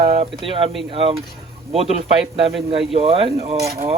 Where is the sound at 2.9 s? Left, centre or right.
Right.